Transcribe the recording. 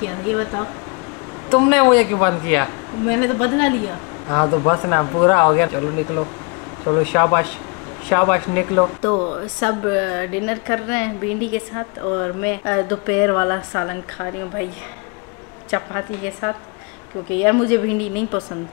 किया ये बताओ? तुमने मुझे क्यों बंद किया? मैंने तो बदला लिया। हाँ तो बस ना, पूरा हो गया, चलो निकलो, चलो शाबाश शाबाश निकलो। तो सब डिनर कर रहे हैं भिंडी के साथ और मैं दोपहर वाला सालन खा रही हूँ भाई चपाती के साथ, क्योंकि यार मुझे भिंडी नहीं पसंद।